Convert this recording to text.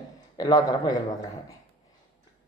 எல்லா தரப்பும் எதிர்பார்க்குறாங்க.